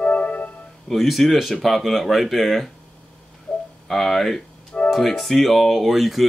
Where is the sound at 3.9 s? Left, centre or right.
Centre.